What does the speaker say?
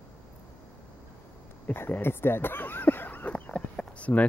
It's dead. It's dead. Some nice.